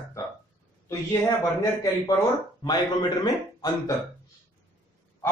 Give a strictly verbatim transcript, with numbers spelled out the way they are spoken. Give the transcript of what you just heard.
सकता। तो ये है वर्नियर कैलिपर और माइक्रोमीटर में अंतर।